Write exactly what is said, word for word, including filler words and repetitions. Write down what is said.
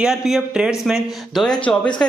C R P F tradesman दो हज़ार चौबीस का।